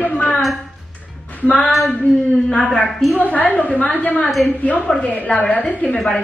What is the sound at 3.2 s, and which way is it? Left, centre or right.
A woman's voice, left.